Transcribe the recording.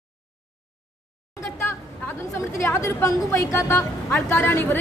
ഘട്ട യാതൊരു സമരത്തിൽ യാതൊരു പങ്കും വഹിക്കാത്ത ആൾക്കാരാണ് ഇവർ.